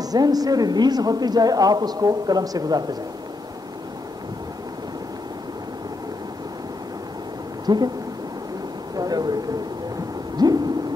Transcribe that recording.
ज़हन से रिलीज होती जाए, आप उसको कलम से गुजारते जाए। ठीक है जी।